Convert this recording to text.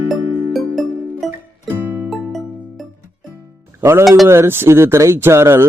Hello viewers, இது திரைச்சாரல்.